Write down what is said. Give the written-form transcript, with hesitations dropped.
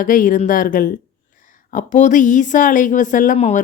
இருந்தார்கள். அப்போது ஈசா அலைஹி வஸல்லம்.